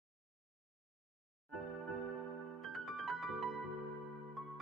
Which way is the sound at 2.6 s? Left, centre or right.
Centre.